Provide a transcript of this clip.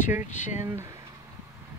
Church in.